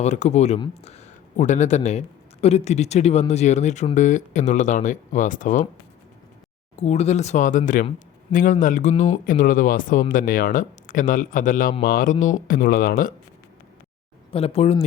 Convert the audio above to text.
അവർക്ക് പോലും ഉടനെ തന്നെ ഒരു തിരിച്ചടി വന്നു ചേർന്നിട്ടുണ്ട് എന്നുള്ളതാണ് വാസ്തവം. കൂടുതൽ സ്വാതന്ത്ര്യം നിങ്ങൾ നൽകുന്നു എന്നുള്ളത് വാസ്തവം തന്നെയാണ്. എന്നാൽ അതെല്ലാം മാറുന്നു എന്നുള്ളതാണ്. പലപ്പോഴും.